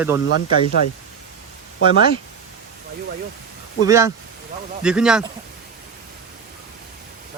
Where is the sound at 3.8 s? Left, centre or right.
Centre.